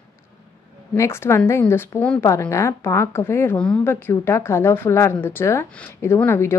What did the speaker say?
Next வந்து இந்த spoon பாருங்கள், பார்க்கவே ரொம்ப க்யூட்டாக கலர்ஃபுல்லாக இருந்துச்சு. இதுவும் நான் வீடியோ.